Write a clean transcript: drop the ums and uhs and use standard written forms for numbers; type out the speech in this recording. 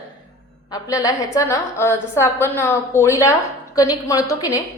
आपल्याला ह्याचा ना जसं आपण पोळीला कणिक मळतो की नाही.